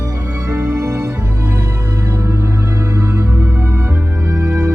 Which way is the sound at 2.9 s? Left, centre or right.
Right.